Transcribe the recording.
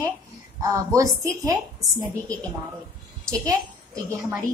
वो स्थित है इस नदी के किनारे। ठीक है, तो ये हमारी।